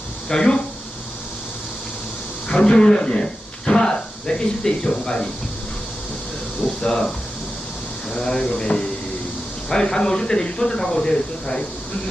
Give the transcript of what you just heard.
자, 6. 강철 회장님, 차 몇 개씩 돼 있죠, 공간이? 없어. 아이고, 매이. 다음에 오실 때는 1톤 타고 오세요, 1톤.